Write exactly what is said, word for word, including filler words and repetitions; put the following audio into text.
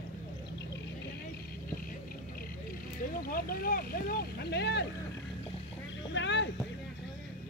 Đi luôn Phụng, đi luôn, đi luôn, mạnh mẽ ơi. Đi.